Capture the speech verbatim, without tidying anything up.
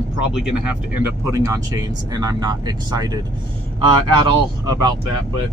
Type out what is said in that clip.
Probably gonna have to end up putting on chains, and I'm not excited uh, at all about that, but